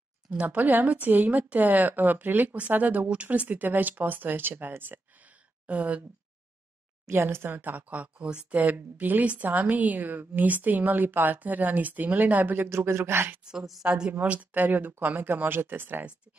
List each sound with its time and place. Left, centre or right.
0.3 s speech: right
7.1 s speech: right
12.6 s speech: right
13.4 s a woman's voice: centre; by 16.1 s right